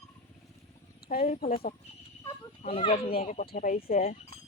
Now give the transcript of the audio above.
সেইফালে চাওক, মানুহবোৰে ধুনীয়াকৈ কঠীয়া পাৰিছে।